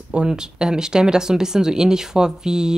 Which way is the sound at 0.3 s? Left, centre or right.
Right.